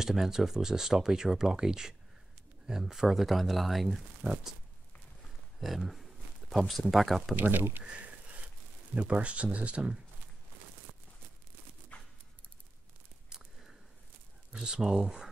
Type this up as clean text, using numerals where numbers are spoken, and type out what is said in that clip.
Just meant so if there was a stoppage or a blockage further down the line, that the pumps didn't back up and there were no bursts in the system. There's a small